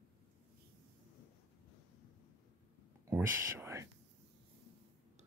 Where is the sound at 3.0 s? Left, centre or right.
Centre.